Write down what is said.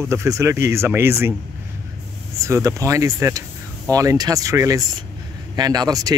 The facility is amazing. So the point is that all industrialists and other